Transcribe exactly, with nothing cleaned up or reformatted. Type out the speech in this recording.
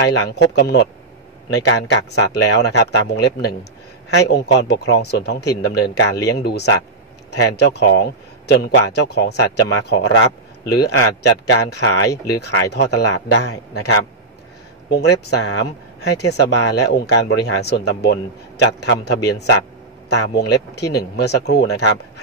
ายหลังครบกำหนด ในการกักสัตว์แล้วนะครับตามวงเล็บหนึ่งให้องค์กรปกครองส่วนท้องถิ่นดำเนินการเลี้ยงดูสัตว์แทนเจ้าของจนกว่าเจ้าของสัตว์จะมาขอรับหรืออาจจัดการขายหรือขายทอดตลาดได้นะครับ วงเล็บสามให้เทศบาลและองค์การบริหารส่วนตำบลจัดทำทะเบียนสัตว์ตามวงเล็บที่หนึ่งเมื่อสักครู่นะครับ